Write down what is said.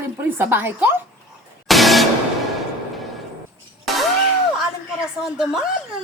Rin sa bahay ko? Oh, Aling Corazon, dumal.